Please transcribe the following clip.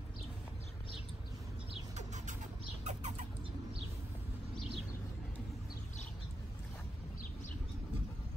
(no speech)